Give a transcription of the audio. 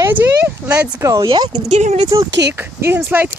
Ready? Let's go, yeah? Give him a little kick. Give him slight.